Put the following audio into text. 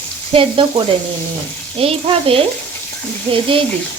সেদ্ধ করে নিয়ে এইভাবে ভেজেই দিচ্ছি।